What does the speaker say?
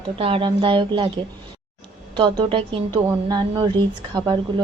যতটা আরামদায়ক লাগে ততটা কিন্তু অন্যান্য রিচ খাবারগুলো।